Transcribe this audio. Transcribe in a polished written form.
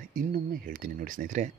ಇನ್ನೊಮ್ಮೆ ಹೇಳ್ತೀನಿ ನೋಡಿ ಸ್ನೇಹಿತರೆ.